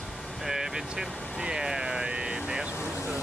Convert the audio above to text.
Vientiane, det er Laos hovedstad.